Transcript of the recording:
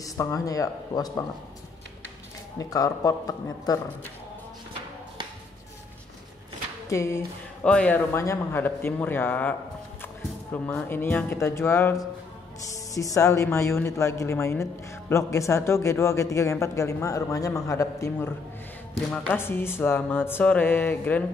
Setengahnya ya, luas banget. Ini carport 4 meter. Oke. Oh ya, rumahnya menghadap timur ya. Rumah ini yang kita jual sisa 5 unit lagi, 5 unit. Blok G1, G2, G3, G4, G5, rumahnya menghadap timur. Terima kasih, selamat sore. Grand.